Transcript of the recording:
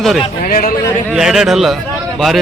ರೀ, ಎರಡೆರಡು ಹಲ್ಲ ಭಾರಿ.